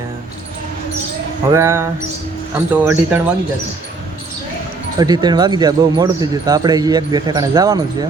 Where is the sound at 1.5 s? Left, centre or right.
Centre.